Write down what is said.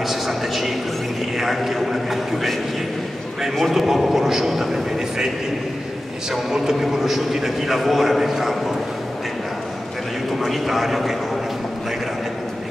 Nel 65, quindi è anche una delle più vecchie, ma è molto poco conosciuta perché in effetti siamo molto più conosciuti da chi lavora nel campo dell'aiuto umanitario che non dal grande pubblico.